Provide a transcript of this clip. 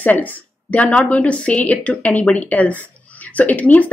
They are not going to say it to anybody else. So it means